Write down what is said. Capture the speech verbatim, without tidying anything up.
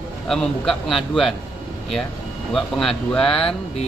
Membuka pengaduan, ya, membuka pengaduan di